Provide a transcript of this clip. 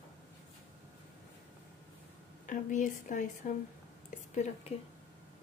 अब ये स्लाइस हम इस पर रख के।